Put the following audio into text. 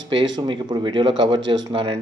Space మీకు ఇప్పుడు వీడియోలో కవర్ చేస్తున్నానండి.